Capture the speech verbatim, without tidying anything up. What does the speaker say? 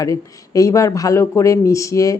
এইবার ভালো করে মিশিয়ে।